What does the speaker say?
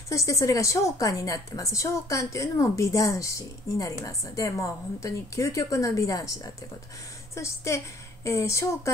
そしてそれが召喚になってます。召喚というのも美男子になりますので、もう本当に究極の美男子だということ。そして、召喚。